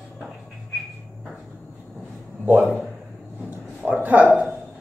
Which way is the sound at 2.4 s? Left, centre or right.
Right.